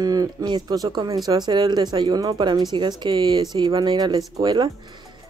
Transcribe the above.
Mi esposo comenzó a hacer el desayuno para mis hijas que se iban a ir a la escuela.